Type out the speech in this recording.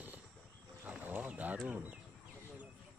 ও দারুণ।